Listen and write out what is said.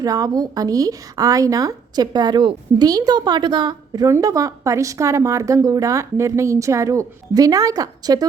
రావు అని ఆయన చెప్పారు. దీంతో పాటుగా రెండవ పరిష్కార మార్గం కూడా నిర్ణయించారు. వినాయక.